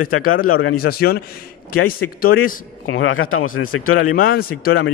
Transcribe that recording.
Destacar la organización, que hay sectores, como acá estamos en el sector alemán, sector americano.